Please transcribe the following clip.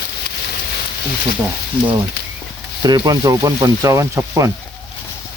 छोटा 52, 53, 54, 55, 56.